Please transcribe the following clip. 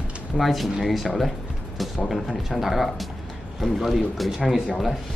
拉前去嘅時候咧，就鎖緊翻條槍帶啦。咁如果你要舉槍嘅時候咧，